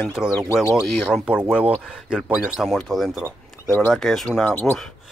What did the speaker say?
Dentro del huevo y rompo el huevo y el pollo está muerto dentro. De verdad que es una... Uf.